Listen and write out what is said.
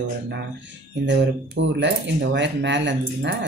இந்த ஒரு பூவில் இந்த ஒயர் மேலே இருந்ததுன்னா.